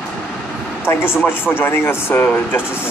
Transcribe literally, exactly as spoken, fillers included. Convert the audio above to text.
Thank you so much for joining us, uh, Justice.